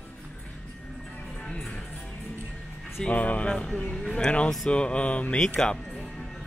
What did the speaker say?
And also makeup.